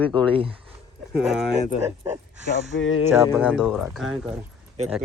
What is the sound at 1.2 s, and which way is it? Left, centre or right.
Speech, centre.